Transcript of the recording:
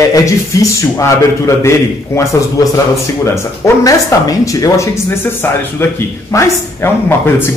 É difícil a abertura dele com essas duas travas de segurança. Honestamente, eu achei desnecessário isso daqui, mas é uma coisa de